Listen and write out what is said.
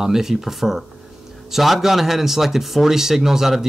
if you prefer. So I've gone ahead and selected 40 signals out of